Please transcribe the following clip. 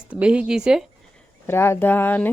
બેહી ગઈ છે રાધા ને.